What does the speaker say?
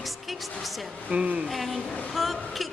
Cakes to sell. And her cake.